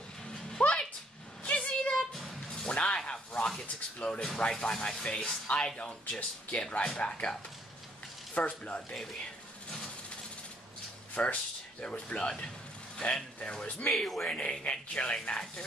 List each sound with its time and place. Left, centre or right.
0.3 s a sound: centre
2.5 s music: left
3.1 s snake: left
3.6 s a sound: left
4.4 s speech: centre
5.8 s speech: left
8.4 s speech: left
11.2 s speech: centre
11.8 s speech: left
13.9 s speech: centre
14.3 s speech: left